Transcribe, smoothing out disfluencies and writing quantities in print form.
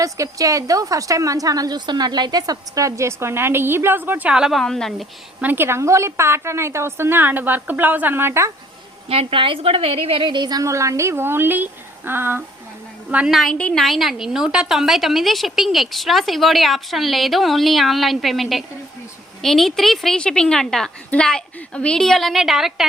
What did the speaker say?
Skip చేయొద్దు. First time మన channel చూస్తున్నట్లయితే సబ్స్క్రైబ్ చేసుకోండి. అండ్ ఈ బ్లౌజ్ కూడా చాలా బాగుందండి. మనకి రంగోలీ ప్యాటర్న్ అయితే వస్తుంది and work blouse అనమాట. అండ్ ప్రైస్ కూడా very very reasonable అండి. ఓన్లీ 199 అండి, 199. Shipping extra, COD option లేదు. Only online పేమెంటే. Any three free shipping అంట. వీడియోలోనే డైరెక్ట్.